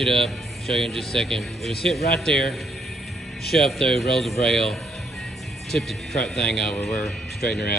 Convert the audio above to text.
It up, show you in just a second. It was hit right there, shoved through, rolled the rail, tipped the truck thing over. We're straightening her out.